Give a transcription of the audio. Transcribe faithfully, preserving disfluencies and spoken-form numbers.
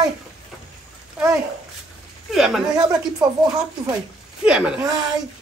Ai. Ai. Que é, mano? Ai, abre aqui, por favor, rápido, velho. Que é, mano? Ai.